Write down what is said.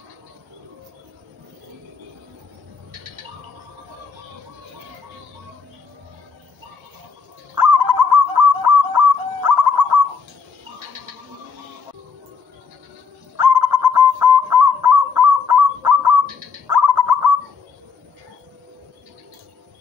(no speech)